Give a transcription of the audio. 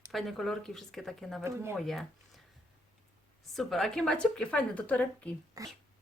Fajne kolorki, wszystkie takie nawet moje. Super, a jakie maciupkie, fajne, do torebki.